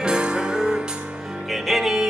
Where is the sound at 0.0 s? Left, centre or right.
Centre.